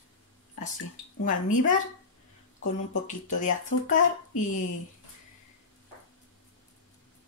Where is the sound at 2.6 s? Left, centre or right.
Centre.